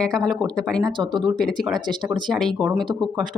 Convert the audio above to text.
একা ভালো করতে পারি না, যত দূর পেরেছি করার চেষ্টা করেছি। আর এই গরমে তো খুব কষ্ট।